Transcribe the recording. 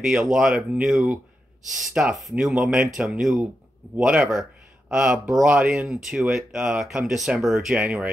Be a lot of new stuff, new momentum, new whatever brought into it come December or January.